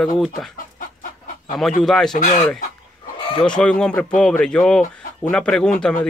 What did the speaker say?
Le gusta. Vamos a ayudar, señores. Yo soy un hombre pobre. Yo, una pregunta me